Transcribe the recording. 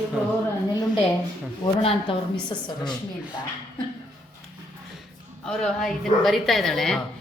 ಅವರ ನೆಲ್ಲುಂಡೆ ವರುಣ ಅಂತ ಅವ್ರ ಮಿಸ್ಸಸ್ ರಶ್ಮಿ ಅಂತ ಅವರು ಇದನ್ನು ಬರಿತಾ ಇದ್ದಾಳೆ.